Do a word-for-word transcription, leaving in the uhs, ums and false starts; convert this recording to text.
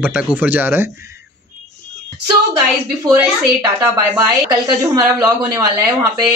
भट्टा कुफर जा रहा है। So guys, before I say tata bye bye, कल का जो हमारा व्लॉग होने वाला है वहाँ पे।